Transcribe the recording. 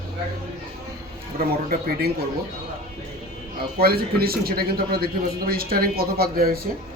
আমরা মোটরটা ফিটিং করবো। কয়েলের যে ফিনিশিং সেটা কিন্তু আপনারা দেখতে পাচ্ছেন। তবে স্টারিং কত পাক দেওয়া হয়েছে?